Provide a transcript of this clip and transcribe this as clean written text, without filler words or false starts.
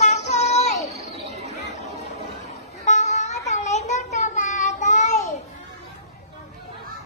Bà thôi. Bà ơi, tao lấy nước cho bà đây.